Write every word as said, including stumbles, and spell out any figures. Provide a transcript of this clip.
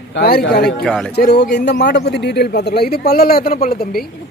காரிக்காலை. சரி, ஓகே. இந்த மாட்டை பத்தி டீட்டெயில் பார்த்துடலாம். இது பல்லெல்லாம் எத்தனை பல்லு தம்பி?